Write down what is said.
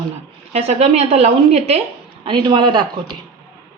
हे सगळं मी आता लावून घेते आणि तुम्हाला दाखवते.